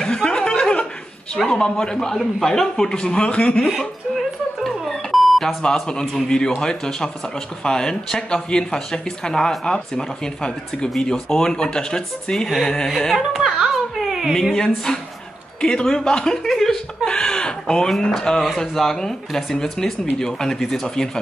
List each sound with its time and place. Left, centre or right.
0.0 s chuckle: centre
1.4 s speech: centre
4.6 s alarm clock: centre
5.6 s speech: centre
13.1 s a sound: centre
14.5 s speech: centre
16.4 s chuckle: centre
18.4 s speech: centre